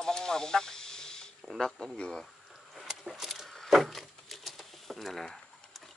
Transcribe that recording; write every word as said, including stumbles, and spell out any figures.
Bóng bóng đất. Bóng đất, bóng dừa. Này nè.